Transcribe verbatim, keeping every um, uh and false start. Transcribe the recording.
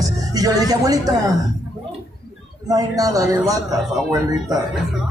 Y yo le dije, abuelita, no hay nada de vacas, abuelita.